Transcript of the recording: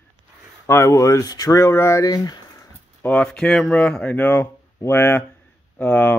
I was trail riding off camera, I know, where.